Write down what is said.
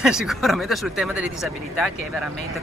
Sicuramente sul tema delle disabilità, che è veramente